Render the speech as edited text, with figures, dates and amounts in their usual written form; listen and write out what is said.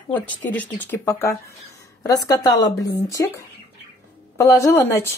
Вот 4 штучки пока. Раскатала блинчик. Положила.